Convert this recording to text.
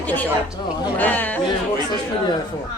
Video. Oh, hello. Yeah, what's this video for?